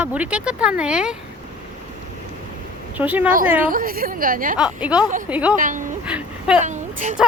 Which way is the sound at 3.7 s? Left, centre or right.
Right.